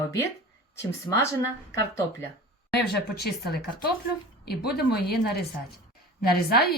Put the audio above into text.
Обід, чим смажена картопля. Ми вже почистили картоплю і будемо її нарізати. Нарізаю.